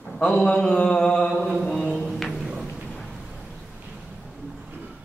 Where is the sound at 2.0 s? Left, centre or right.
Centre.